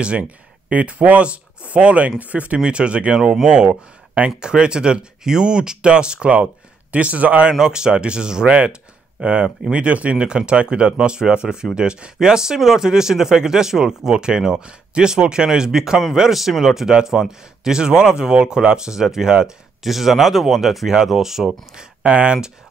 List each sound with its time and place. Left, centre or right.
0.0 s speech: right
7.5 s speech: centre
21.5 s speech: right